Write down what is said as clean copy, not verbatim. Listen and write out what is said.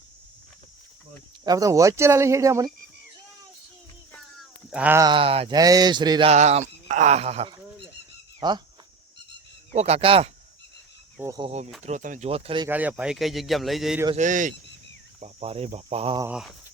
આ બધા વચ્ચે લઈ હેડ્યા મને. હા, જય શ્રી રામ. આ હા હા હા. ઓ કાકા, ઓહો હો, મિત્રો, તમે જોત ખરી ખાલી, આ ભાઈ કઈ જગ્યામાં લઈ જઈ રહ્યો છે. બાપા રે બાપા.